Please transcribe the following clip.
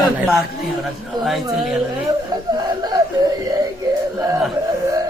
লাখ নেই, ওরা সবাই চলে গেল রে।